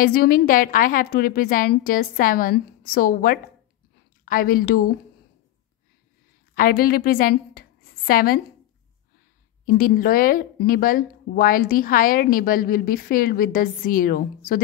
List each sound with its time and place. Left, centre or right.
0.0 s a woman's voice: left
6.5 s a woman's voice: left
9.7 s speech: left